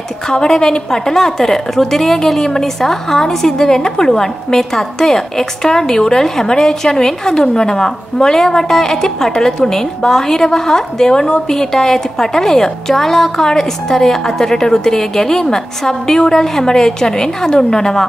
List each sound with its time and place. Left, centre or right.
0.3 s a woman's voice: centre